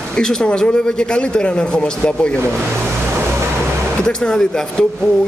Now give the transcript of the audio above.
Ίσως θα μας βόλευε και καλύτερα να ερχόμαστε το απόγευμα. Κοιτάξτε να δείτε, αυτό που